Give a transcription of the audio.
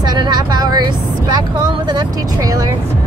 10.5 hours back home with an empty trailer.